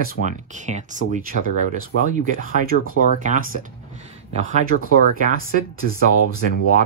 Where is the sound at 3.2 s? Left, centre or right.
Right.